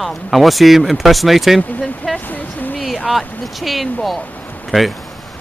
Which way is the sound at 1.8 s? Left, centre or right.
Centre.